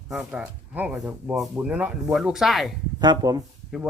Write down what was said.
ครับก็เฮาก็จะบอกบุญเนาะบวชลูกชาย ครับผม สิบว